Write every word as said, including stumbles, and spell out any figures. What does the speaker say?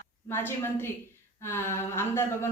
माजी मंत्री आमदार बबन.